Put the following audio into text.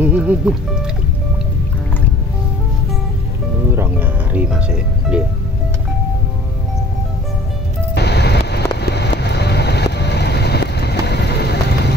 Kurang nyari Mas. Nggih.